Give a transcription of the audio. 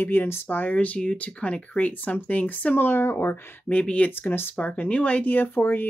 Maybe it inspires you to kind of create something similar, or maybe it's going to spark a new idea for you.